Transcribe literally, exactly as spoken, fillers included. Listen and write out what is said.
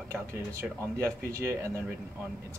Calculated straight on the F P G A and then written on its